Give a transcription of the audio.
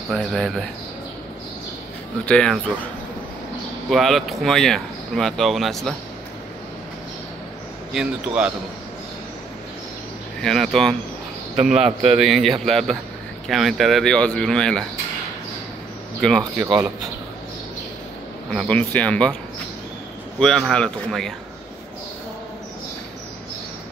Bay bay bay. O'tayam zo'r. Bu hali tug'magan, hurmatli obunachilar. Endi tug'adi bu. Yana ton dimlabdi degan gaplarni kommentariyada yozib yurmanglar. Gunohga qolib. Mana bunisi ham bor. Bu ham hali tug'magan.